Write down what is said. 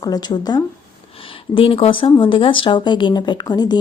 చూద్దాం. దీనికోసం ముందుగా స్టవ్ పై గిన్నె పెట్టుకొని.